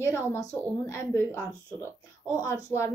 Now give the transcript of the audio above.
Yer alması onun ən böyük arzusudur. O arzularına.